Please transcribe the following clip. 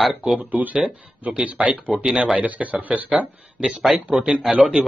SARS-CoV-2 से, जो कि स्पाइक प्रोटीन है वायरस के सरफेस का। The spike protein allow the